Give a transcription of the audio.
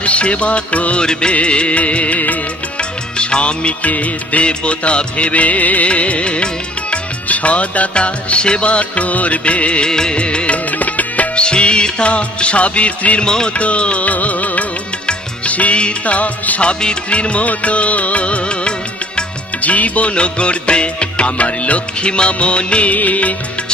সেবা করবে, স্বামীকে দেবতা ভেবে সদা তার সেবা করবে। সীতা সাবিত্রীর মতো, সীতা সাবিত্রীর মতো জীবন গড়বে আমার লক্ষ্মী মামনি।